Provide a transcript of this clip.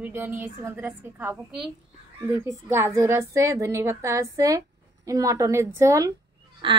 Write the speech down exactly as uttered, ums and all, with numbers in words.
Video নিয়ে এসেছি বন্ধুরা। আজকে খাবো কি, দুই পিস গাজর আছে, ধনে পাতা আছে, মটনের ঝোল।